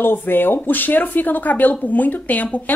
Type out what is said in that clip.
Lovel. O cheiro fica no cabelo por muito tempo. É